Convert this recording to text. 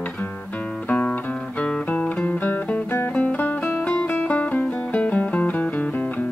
(no speech)